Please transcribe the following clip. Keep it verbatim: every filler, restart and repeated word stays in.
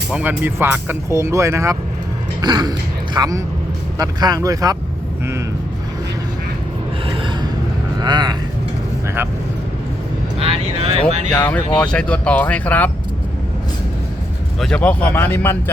พร้อมกันมีฝากกันโครงด้วยนะครับ ค้ำด้านข้างด้วยครับ อืม อ่า นะครับ มานี่เลย โช้คยาวไม่พอใช้ตัวต่อให้ครับ โดยเฉพาะคอม้านี่มั่นใจ